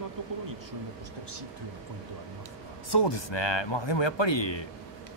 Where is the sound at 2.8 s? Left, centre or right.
Left.